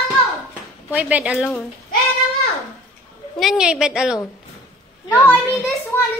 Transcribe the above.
Alone. Why bed alone? Bed alone. Nan nga bed alone. No, I mean this one.